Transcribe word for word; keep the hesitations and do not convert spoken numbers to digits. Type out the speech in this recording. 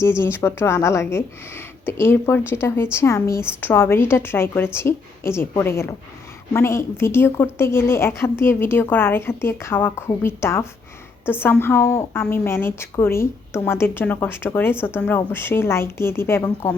যে জিনিসপত্র আনা লাগে। তো এরপর যেটা হয়েছে, আমি স্ট্রবেরিটা ট্রাই করেছি, এই যে পড়ে গেল। মানে ভিডিও করতে গেলে এক হাত দিয়ে ভিডিও করা, আরেক হাত দিয়ে খাওয়া খুবই টাফ। তো সামহাও আমি ম্যানেজ করি তোমাদের জন্য কষ্ট করে। সো তোমরা অবশ্যই লাইক দিয়ে দিবে এবং কমেন্ট।